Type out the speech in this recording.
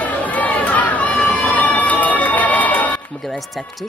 Mugerwa's tactic.